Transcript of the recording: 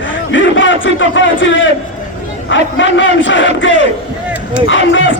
নির্বাচিত করেছিলেন মান্নান সাহেবকে। আমরা।